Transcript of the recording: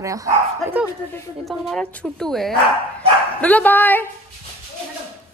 ये तो हमारा छुट्टू है। डोला बाय।